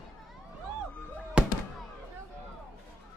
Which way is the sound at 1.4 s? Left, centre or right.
Centre.